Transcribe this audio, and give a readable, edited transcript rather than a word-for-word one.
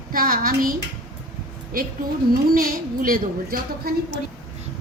আমি একটু নুনে গুলে দেবো যতখানি।